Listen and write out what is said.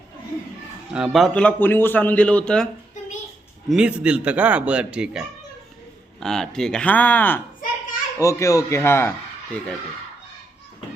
बाळा, तुला कोणी ऊस आणून दिलं होतं? तुम्ही. मीच दिलं का? बरं, ठीक आहे. हां, ठीक आहे. हां, ओके ओके, हां, ठीक आहे, ठीक.